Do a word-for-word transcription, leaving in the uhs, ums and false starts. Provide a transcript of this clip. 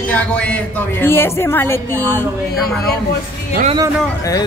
Te hago esto, viejo. Y ese maletín. Camarón. No, no, no, no.